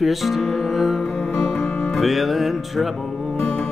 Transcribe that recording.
You're still feeling trouble.